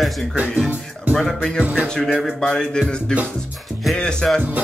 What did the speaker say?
Fashion crazy. I run up in your crib, shoot everybody, then it's deuces. Headshots.